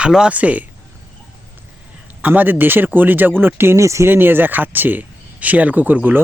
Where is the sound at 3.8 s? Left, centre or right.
Right.